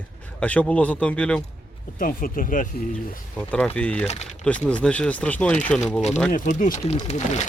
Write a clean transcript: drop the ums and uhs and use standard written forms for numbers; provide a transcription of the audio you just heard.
А що було з автомобілем? Там фотографії є. Фотографії є. Тобто, значить, страшного нічого не було, так? Ні, подушки не пробиті.